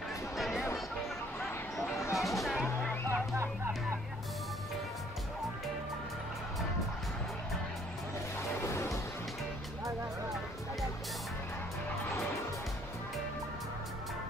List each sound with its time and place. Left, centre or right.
0.4 s music: centre
2.1 s music: centre
3.1 s music: right
8.4 s music: left